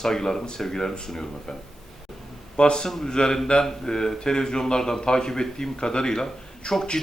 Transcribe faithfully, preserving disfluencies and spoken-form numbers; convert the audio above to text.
Saygılarımı, sevgilerimi sunuyorum efendim. Basın üzerinden, e, televizyonlardan takip ettiğim kadarıyla çok ciddi.